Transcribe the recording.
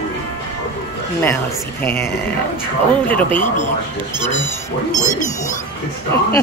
Mousy pants. Oh, little baby. What are you waiting for? It's Don's.